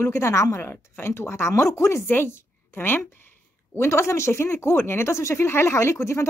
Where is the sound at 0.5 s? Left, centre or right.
Left.